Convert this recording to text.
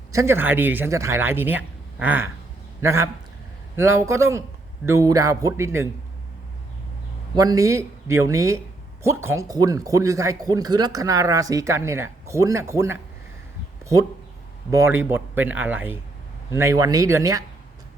ฉันจะถ่ายดีหรือฉันจะถ่ายร้ายดีเนี่ย นะครับ เราก็ต้องดูดาวพุธนิดนึง วันนี้เดี๋ยวนี้พุธของคุณ คุณคือใครคุณคือลัคนาราศีกันเนี่ยนะคุณนะ พุธบริบทเป็นอะไร ในวันนี้เดือนนี้